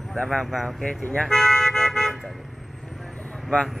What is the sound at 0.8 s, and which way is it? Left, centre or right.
Speech, left.